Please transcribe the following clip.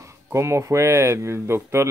¿Cómo fue el doctor?